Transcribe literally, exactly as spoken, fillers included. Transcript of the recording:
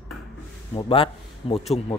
Một bát, một chung, một.